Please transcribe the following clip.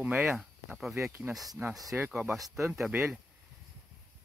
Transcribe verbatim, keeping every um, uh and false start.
Colmeia, dá pra ver aqui na, na cerca, ó, bastante abelha.